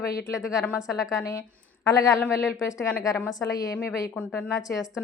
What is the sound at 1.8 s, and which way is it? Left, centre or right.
A woman's voice, left.